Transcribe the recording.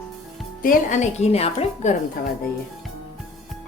તેલ અને ઘીને આપણે ગરમ થવા દઈએ.